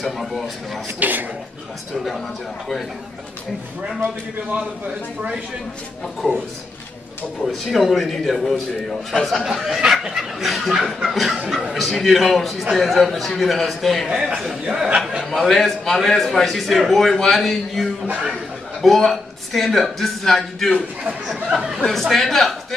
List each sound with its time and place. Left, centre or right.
0.0 s a man's voice: centre
0.9 s speech: right
7.4 s a man's voice: centre
9.4 s a man's voice: centre
14.0 s a man's voice: centre
21.4 s speech: centre
21.8 s a man's voice: centre